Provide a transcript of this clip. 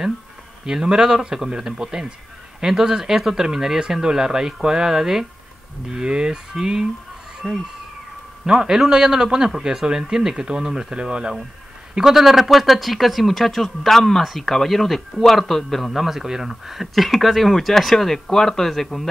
¿Ven? Y el numerador se convierte en potencia. Entonces esto terminaría siendo la raíz cuadrada de 16. ¿No? El 1 ya no lo pones porque sobreentiende que todo número está elevado a la 1. ¿Y cuánto es la respuesta, chicas y muchachos, damas y caballeros de cuarto? Perdón, damas y caballeros no. Chicas y muchachos de cuarto de secundaria.